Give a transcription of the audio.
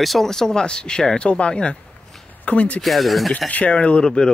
It's all about sharing. It's all about, you know, coming together and just sharing a little bit of